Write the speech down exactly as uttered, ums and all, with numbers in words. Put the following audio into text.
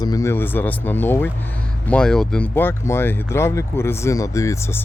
Замінили зараз на новий. Має один бак, має гідравліку, резина, дивіться,